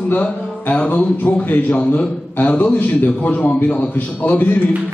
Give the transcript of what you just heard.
Erdal'ın çok heyecanlı. Erdal için de kocaman bir alkış alabilir miyim?